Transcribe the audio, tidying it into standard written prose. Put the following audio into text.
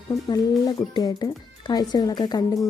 അപ്പം നല്ല കുട്ടിയായിട്ട് കാഴ്ചകളൊക്കെ കണ്ട്.